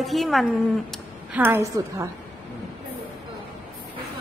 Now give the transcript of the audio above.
ที่มัน ไฮสุดคะ